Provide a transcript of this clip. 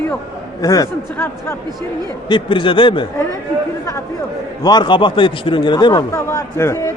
Yok. Evet. Kışın çıkar çıkar pişir ye. Dip prize değil mi? Evet, dip prize atıyor. Var, kabak da yetiştiriyorsun gene değil mi abla? Kabak da var, çiçeği.